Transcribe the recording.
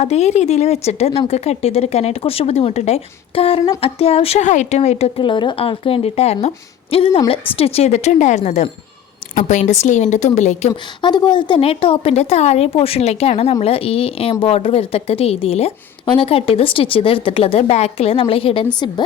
അതേ രീതിയിൽ വെച്ചിട്ട് നമുക്ക് കട്ട് ചെയ്തെടുക്കാനായിട്ട് കുറച്ച് ബുദ്ധിമുട്ടുണ്ടായി. കാരണം അത്യാവശ്യം ഹൈറ്റും വെയിറ്റും ഒക്കെ ഉള്ള ഒരു ആൾക്ക് വേണ്ടിയിട്ടായിരുന്നു ഇത് നമ്മൾ സ്റ്റിച്ച് ചെയ്തിട്ടുണ്ടായിരുന്നത്. അപ്പോൾ അതിന്റെ സ്ലീവിന്റെ തുമ്പിലേക്കും അതുപോലെ തന്നെ ടോപ്പിന്റെ താഴെ പോർഷനിലേക്കാണ് നമ്മൾ ഈ ബോർഡർ വരത്തക്ക രീതിയിൽ ഒന്ന് കട്ട് ചെയ്ത് സ്റ്റിച്ച് ചെയ്തെടുത്തിട്ടുള്ളത്. ബാക്കിൽ നമ്മൾ ഹിഡൻ സിബ്.